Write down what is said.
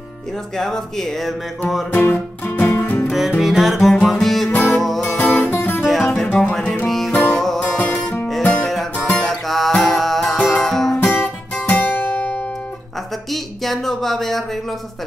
Y nos quedamos aquí. Es mejor terminar como amigos que hacer como enemigos, esperando hasta acá. Hasta aquí ya no va a haber arreglos hasta el